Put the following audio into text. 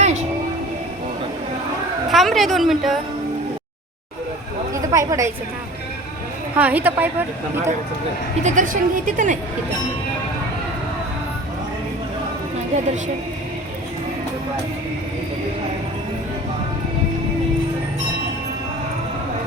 थांब रे 2 मिनटं. इथं पाय पडायचं. हां, इथं पाय पड. इथं इथं दर्शन घे. तिथं नाही, इथं. हां, घ्या दर्शन.